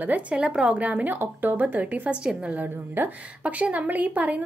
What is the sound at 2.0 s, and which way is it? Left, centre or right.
Speech, right.